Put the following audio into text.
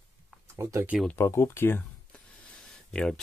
Вот такие вот покупки. Я